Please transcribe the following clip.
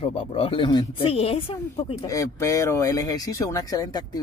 Ropa, probablemente. Sí, ese es un poquito. Pero el ejercicio es una excelente actividad.